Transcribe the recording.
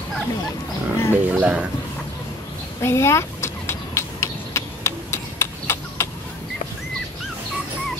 Bela. Bela.